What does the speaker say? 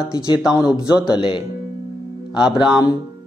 तिचे तावन उपजतले. आब्राम.